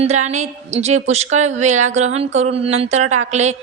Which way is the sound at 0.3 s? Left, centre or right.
Right.